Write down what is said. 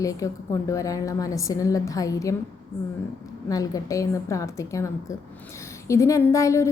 ലേക്കൊക്കെ കൊണ്ടുവരാനുള്ള മനസ്സിനുള്ള ധൈര്യം നൽകട്ടെ എന്ന് പ്രാർത്ഥിക്കാം നമുക്ക്. ഇതിനെന്തായാലും ഒരു.